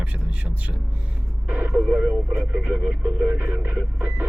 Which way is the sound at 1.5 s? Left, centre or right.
Right.